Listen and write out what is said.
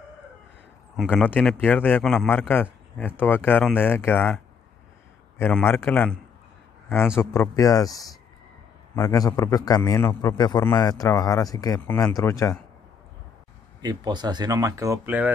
Aunque no tiene pierde ya con las marcas, esto va a quedar donde debe quedar. Pero márquenla, hagan sus propias, marquen sus propios caminos, propia forma de trabajar, así que pongan trucha. Y pues así nomás quedó, plebe.